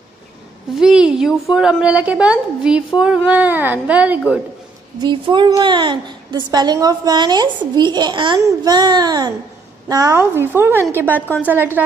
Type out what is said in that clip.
V, U for umbrella के बाद V for van. Very good. V for van. The spelling of van is VAN, van. Now V for van के बाद कौन सा letter?